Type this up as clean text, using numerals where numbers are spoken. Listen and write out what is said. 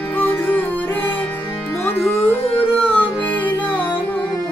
বধুরে মধুর মিলন।